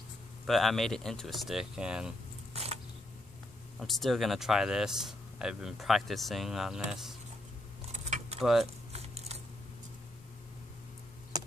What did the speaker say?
But I made it into a stick, and I'm still gonna try this. I've been practicing on this, but.